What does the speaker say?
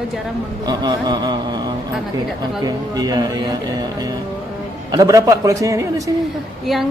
Jarang menggunakan karena tidak terlalu Ada berapa koleksinya ini ada sini? Yang